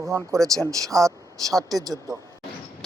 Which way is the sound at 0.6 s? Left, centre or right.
Right.